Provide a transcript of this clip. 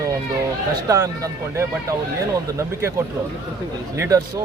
ಒಂದು ಕಷ್ಟ ಅಂತ ಅಂದ್ಕೊಂಡೆ. ಬಟ್ ಅವ್ರು ಏನು ಒಂದು ನಂಬಿಕೆ ಕೊಟ್ಟರು ಲೀಡರ್ಸು.